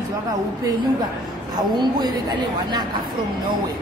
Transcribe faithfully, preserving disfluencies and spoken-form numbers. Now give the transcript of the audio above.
Vaka upenyu ka haungoerekane hwanaka from nowhere.